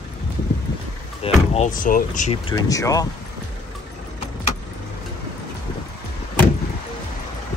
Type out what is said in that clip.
They are also cheap to insure.